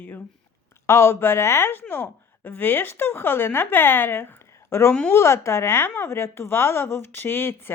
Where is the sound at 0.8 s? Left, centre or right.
Left.